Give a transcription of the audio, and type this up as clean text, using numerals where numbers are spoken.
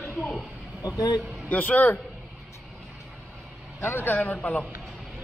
Ok. Yes, sir. Ya nos cagaron el palo.